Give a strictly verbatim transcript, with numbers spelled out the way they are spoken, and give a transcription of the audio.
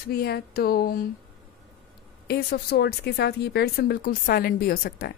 भी है, तो S of swords के साथ ये पर्सन बिल्कुल साइलेंट भी हो सकता है।